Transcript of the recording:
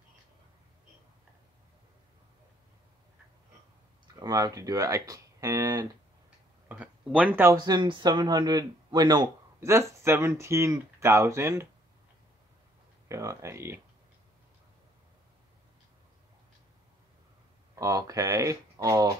I'm gonna have to do it. I can't. Okay. 1,700. Wait, no. Is that 17,000? K-O-E. Okay. Oh.